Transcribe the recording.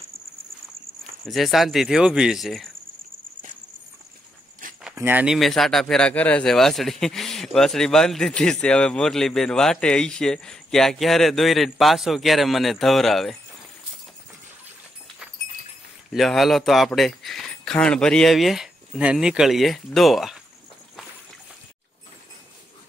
જે શાંતિથી ઊભી છે. ત્યાં નીમે સાટા ફેરા કરે છે. વાસળી વાસળી બાંધી દીધી છે. હવે મોરલીબેન વાટે હશે કે આ ક્યારે દોરીને પાછો ક્યારે મને ધવરાવે. લ્યો હાલો તો આપણે ખાણ ભરી આવીએ ને નીકળીએ દોવા.